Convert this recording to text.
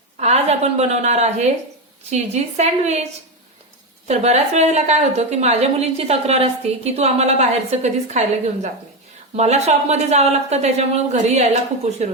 आज आपण बनवणार आहे चीजी सँडविच. तर बऱ्याच वेळेला काय होतं की माझ्या मुलींची तक्रार असते की तू आम्हाला बाहेरचं कधीच खायला घेऊन जात नाही, मला शॉपमध्ये जावं लागतं, त्याच्यामुळे घरी यायला खूप उशीर.